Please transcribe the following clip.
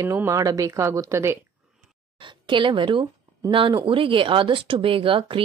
ಮಾಡಬೇಕಾಗುತ್ತದೆ. ಕೆಲವರು ನಾನು ಉರಿಗೆ ಆದಷ್ಟು ಬೇಗ.